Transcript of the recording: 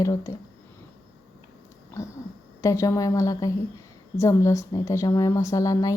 होते. त्याच्यामुळे मला काही जमलंच नाही. त्याच्यामुळे मसाला नाही.